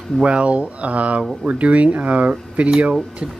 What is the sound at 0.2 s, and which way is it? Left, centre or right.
Speech, right.